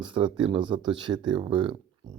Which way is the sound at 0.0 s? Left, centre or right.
Centre.